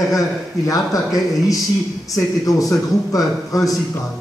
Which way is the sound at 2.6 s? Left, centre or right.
Left.